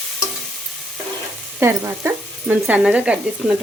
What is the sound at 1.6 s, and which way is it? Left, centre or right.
Frying, right.